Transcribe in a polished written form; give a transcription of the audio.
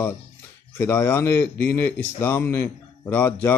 फिदायान दीन इस्लाम ने रात जाग।